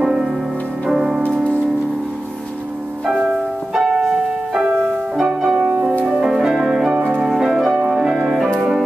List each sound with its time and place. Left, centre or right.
0.0 s music: centre
3.3 s music: centre